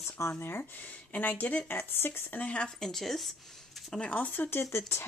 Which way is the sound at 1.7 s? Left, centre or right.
Left.